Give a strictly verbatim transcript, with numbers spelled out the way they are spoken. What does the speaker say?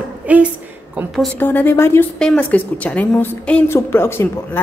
Es compositora de varios temas que escucharemos en su próximo.